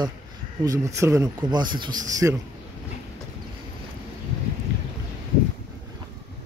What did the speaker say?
Uzmemo crvenu kobasicu sa sirom.